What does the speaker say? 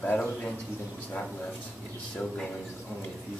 Battle of Antietam is not left, it is still going with only a few.